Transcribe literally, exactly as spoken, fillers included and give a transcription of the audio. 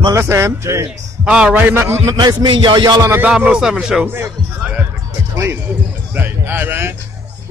Melissa and James. All right, n- nice meeting y'all. Y'all on the Domino seven show. That's the, the cleaner. That's right. All right, man.